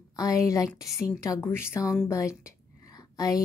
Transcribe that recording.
I like to sing Tagore song, but I